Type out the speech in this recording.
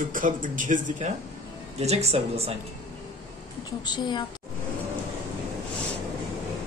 Kalktık gezdik ha. Gece kısa burada sanki. Çok şey yaptım.